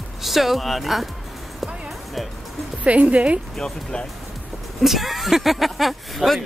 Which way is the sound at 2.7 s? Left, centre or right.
Right.